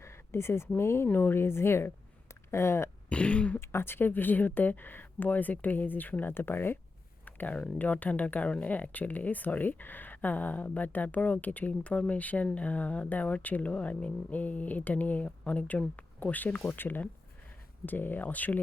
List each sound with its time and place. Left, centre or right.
0.0 s a sound: left
0.8 s a woman's voice: left
3.1 s speech: centre
3.6 s speech: left